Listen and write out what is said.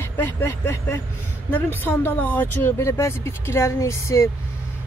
Bəh, bəh, bəh, bəh. Nə bilim, sandal ağacı, belə bəzi bitkilərin isi.